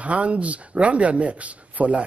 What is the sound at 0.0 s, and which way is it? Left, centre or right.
Speech, right.